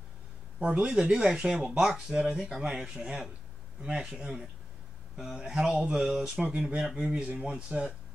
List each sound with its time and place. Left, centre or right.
0.6 s speech: right
0.8 s speech: centre
6.5 s speech: right